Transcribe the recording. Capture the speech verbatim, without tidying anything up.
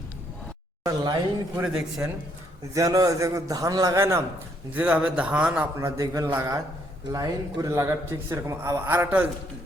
Line করে দেখছেন যেন যেন ধান লাগায় না, যেভাবে ধান আপনারা দেখবেন লাগায়, লাইন করে লাগায়, ঠিক সেরকম। আবার আর একটা।